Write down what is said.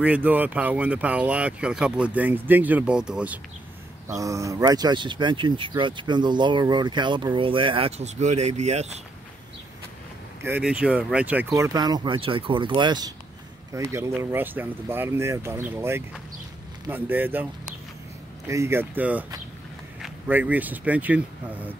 Rear door, power window, power lock. Got a couple of dings. Dings in both doors. Right side suspension, strut, spindle, lower, rotor caliper, all there. Axle's good, ABS. Okay, there's your right side quarter panel, right side quarter glass. Okay, you got a little rust down at the bottom there, bottom of the leg. Nothing bad though. Okay, you got right rear suspension.